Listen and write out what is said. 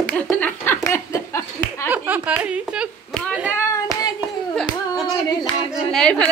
এইফালে।